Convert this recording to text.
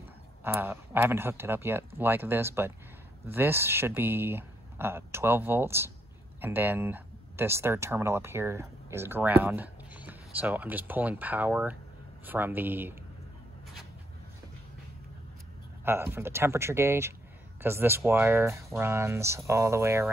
I haven't hooked it up yet like this, but this should be 12 volts, and then this third terminal up here is ground. So I'm just pulling power from the temperature gauge, because this wire runs all the way around.